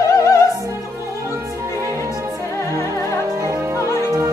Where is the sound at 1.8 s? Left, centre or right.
Right.